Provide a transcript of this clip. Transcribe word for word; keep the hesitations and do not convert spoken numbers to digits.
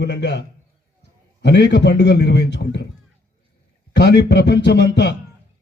అనుగుణంగా అనేక పండుగలు నిర్వహించుకుంటారు. కానీ ప్రపంచమంతా.